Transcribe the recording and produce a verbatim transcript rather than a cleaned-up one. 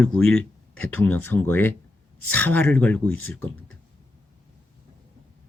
구일 대통령 선거에 사활을 걸고 있을 겁니다.